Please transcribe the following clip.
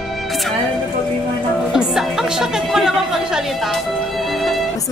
Ang sakit mo naman magsalita. Mas